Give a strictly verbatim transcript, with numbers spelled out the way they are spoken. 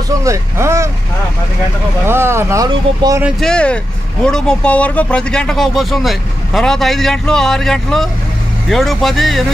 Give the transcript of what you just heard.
ఉంది. నాలుగు ముప్పై నుంచి మూడు ముప్పై వరకు ప్రతి గంటకు ఒక బస్సు ఉంది. తర్వాత ఐదు గంటలు, ఆరు గంటలు, ఏడు పది, ఎనిమిది.